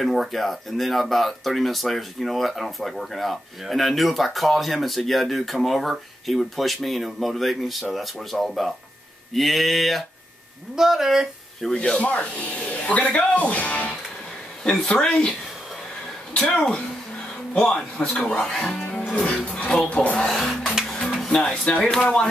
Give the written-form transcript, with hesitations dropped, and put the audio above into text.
And work out. And then about 30 minutes later, I was like, you know what? I don't feel like working out. Yeah. And I knew if I called him and said, yeah, dude, come over, he would push me and it would motivate me. So that's what it's all about. Yeah, buddy. Here we go. Smart. We're going to go in 3, 2, 1. Let's go, Robert. Pull, pull. Nice. Now here's what I want.